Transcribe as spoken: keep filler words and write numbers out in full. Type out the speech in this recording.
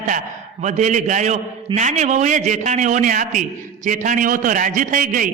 હતા. વધેલી ગાયો નાની વહુએ જેઠાણીઓને આપી. જેઠાણીઓ તો રાજી થઈ ગઈ.